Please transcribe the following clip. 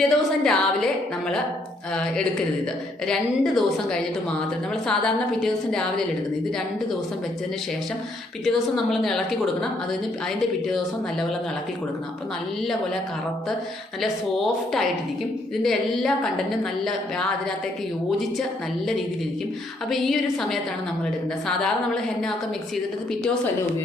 പിറ്റേ ദിവസം രാവിലെ നമ്മൾ എടുക്കരുത്. ഇത് 2 ദിവസം കഴിഞ്ഞിട്ട് മാത്രം. നമ്മൾ സാധാരണ പിറ്റേ ദിവസം രാവിലെ എടുക്കുന്നത്. ഇത് 2 ദിവസം വെച്ചതിന് ശേഷം പിറ്റേ ദിവസം നമ്മളൊന്ന് ഇളക്കി കൊടുക്കണം. അത് കഴിഞ്ഞ് അതിന്റെ പിറ്റേ ദിവസം നല്ലപോലെ ഒന്ന് ഇളക്കി കൊടുക്കണം. അപ്പോൾ നല്ലപോലെ കറുത്ത് നല്ല സോഫ്റ്റായിട്ടിരിക്കും. ഇതിന്റെ എല്ലാ കണ്ടൻറ്റും നല്ല അതിനകത്തേക്ക് യോജിച്ച് നല്ല രീതിയിലിരിക്കും. അപ്പോൾ ഈ ഒരു സമയത്താണ് നമ്മൾ എടുക്കുന്നത്. സാധാരണ നമ്മൾ ഹെന്ന ഒക്കെ മിക്സ് ചെയ്തിട്ട് പിറ്റേ ദിവസമല്ലേ ഉപയോഗിക്കുന്നത്.